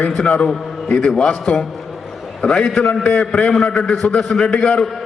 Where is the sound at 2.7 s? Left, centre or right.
Left.